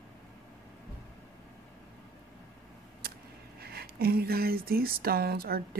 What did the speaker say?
And you guys, these stones are